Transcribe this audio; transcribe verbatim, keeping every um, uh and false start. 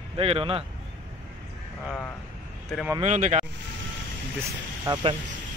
देख रहे हो ना, हाँ, तेरे मम्मी ने देखा। This happens.